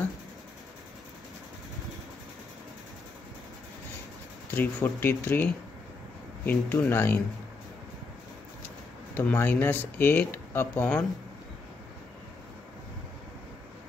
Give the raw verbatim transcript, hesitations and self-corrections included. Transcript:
Three forty three into nine, तो minus eight upon.